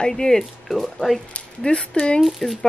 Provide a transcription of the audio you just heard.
I did. Like, this thing is